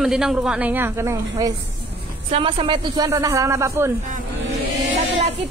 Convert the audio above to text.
Mendina ngrungokne kene wis. Selamat sampai tujuan, ra halangan apapun. Satu lagi.